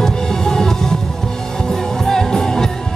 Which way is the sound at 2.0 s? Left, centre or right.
Centre.